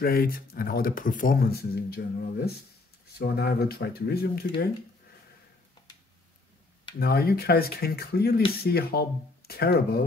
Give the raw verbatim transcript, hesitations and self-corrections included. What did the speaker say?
Rate and how the performance is in general is. So now I will try to resume to game. Now you guys can clearly see how terrible.